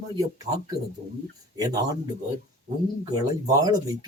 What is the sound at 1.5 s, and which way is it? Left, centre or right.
Speech, centre.